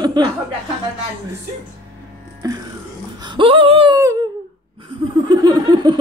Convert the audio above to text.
I hope that comes out in the suit. Ooh.